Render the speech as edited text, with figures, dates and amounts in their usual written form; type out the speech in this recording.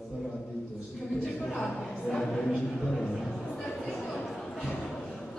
Però ha detto sì. Comincia con Sta zitto.